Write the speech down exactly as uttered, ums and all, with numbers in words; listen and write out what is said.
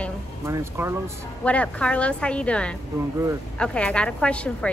My name's Carlos. What up, Carlos? How you doing? Doing good. Okay, I got a question for